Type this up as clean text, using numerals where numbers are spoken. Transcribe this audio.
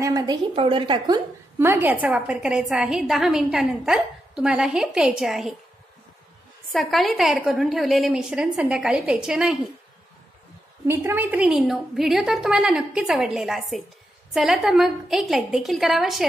पाण्यामध्ये ही पावडर टाकून मग याचा वापर करायचा आहे. 10 मिनिटांनंतर तुम्हाला हे प्यायचे आहे. सकाळी तयार करून ठेवलेले मिश्रण संध्याकाळी प्यायचे नाही. मित्रमैत्रिणींनो, व्हिडिओ तर तुम्हाला नक्कीच आवडलेला असेल. चला तर मग एक लाईक देखील करावा, शेअर.